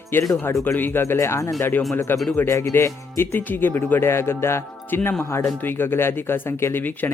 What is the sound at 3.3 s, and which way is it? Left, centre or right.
Speech, left.